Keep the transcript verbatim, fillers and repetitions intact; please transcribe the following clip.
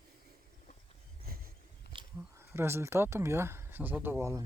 Результатом я задоволений.